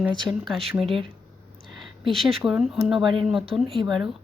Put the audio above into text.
শুনেছেন কাশ্মীরের। বিশ্বাস করুন, অন্যবারের মতন এবারও।